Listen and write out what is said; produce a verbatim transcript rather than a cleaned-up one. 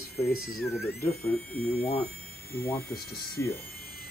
Face is a little bit different, and we want, we want this to seal.